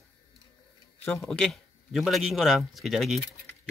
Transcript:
So, okey. Jumpa lagi korang sekejap lagi.